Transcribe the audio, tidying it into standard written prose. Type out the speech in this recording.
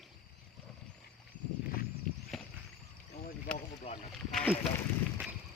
โอ้ยบอกเขาบอกก่อนนะ